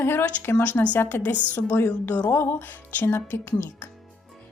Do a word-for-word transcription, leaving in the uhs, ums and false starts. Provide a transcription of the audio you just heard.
Огірочки можна взяти десь з собою в дорогу чи на пікнік.